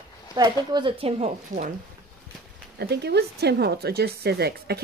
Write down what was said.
But I think it was a Tim Holtz one. I think it was Tim Holtz or just Sizzix. I